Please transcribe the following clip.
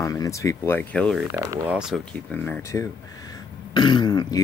And it's people like Hillary that will also keep them there too. You